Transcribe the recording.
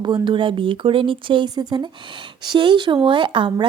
বন্ধুরা বিয়ে করে নিচ্ছে এই সিজনে। সেই সময় আমরা।